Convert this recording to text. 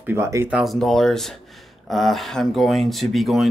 Be about $8,000. I'm going to be going